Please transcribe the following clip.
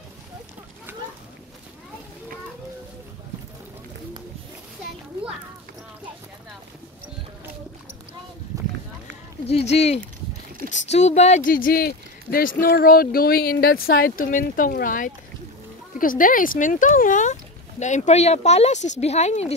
Gigi, it's too bad, Gigi. There's no road going in that side to Mentong, right? Because there is Mentong, huh? The Imperial Palace is behind in this.